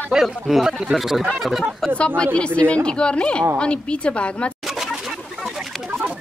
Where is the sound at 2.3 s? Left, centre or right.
Left.